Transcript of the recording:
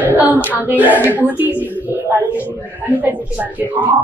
हम आ गए हैं विभूति जी की बालकनी में, अनीता जी की बालकनी में।